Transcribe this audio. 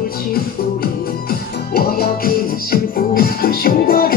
情不移，我要给你幸福和许多。